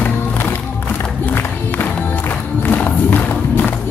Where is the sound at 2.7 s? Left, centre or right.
Left.